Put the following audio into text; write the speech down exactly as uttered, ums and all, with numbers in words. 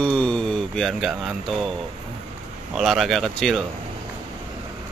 Biar nggak ngantuk. Olahraga kecil.